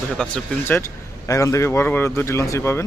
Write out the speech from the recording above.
তাসরিফ 34। এখান থেকে বড় বড় দুটি লঞ্চই পাবেন।